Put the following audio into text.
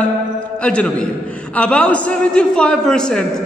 الجنوبية. About 75%.